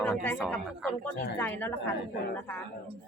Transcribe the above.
วันที่ ใจให้กับทุกคนก็ดีใจแล้วล่ะค่ะทุกคนนะคะ